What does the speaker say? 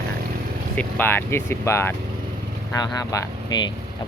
10 บาท 20 บาท 5 บาทมีครับ